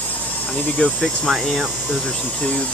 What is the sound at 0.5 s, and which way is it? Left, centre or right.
Speech, left.